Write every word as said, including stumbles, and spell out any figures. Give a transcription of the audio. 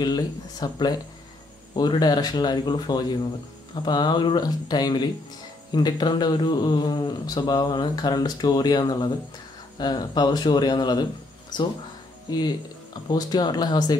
Supply ഒരു ഡയറക്ഷനിലായിരിക്കുള്ളൂ flow ചെയ്യുന്നത്. അപ്പോൾ ആ ഒരു ടൈമിൽ ഇൻഡക്ടറിന്റെ ഒരു സ്വഭാവമാണ് കറണ്ട് സ്റ്റോർ ചെയ്യുക എന്നുള്ളത്, പവർ സ്റ്റോർ ചെയ്യുക എന്നുള്ളത്. സോ ഈ പോസിറ്റീവ് ആയിട്ടുള്ള ഹാഫ്.